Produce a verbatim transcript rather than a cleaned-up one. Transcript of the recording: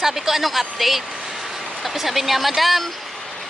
Sabi ko, anong update? Tapos sabi niya, "Madam,